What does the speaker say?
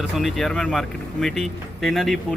Soni, chairman market committee, تے ایہناں دی پوری۔